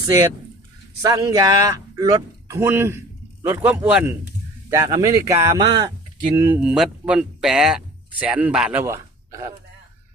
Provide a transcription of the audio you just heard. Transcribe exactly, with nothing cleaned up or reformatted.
เศษ สั่งยาลดหุ่นลดความอ้วน จากอเมริกามากินหมดบนแปะแสนบาทแล้วบ่นะครับ